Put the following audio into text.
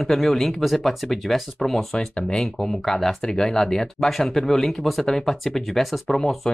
Pelo meu link você participa de diversas promoções também, como Cadastre e Ganhe lá dentro. Baixando pelo meu link você também participa de diversas promoções.